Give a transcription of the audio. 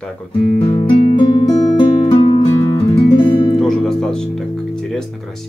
Так вот. Тоже достаточно так интересно, красиво.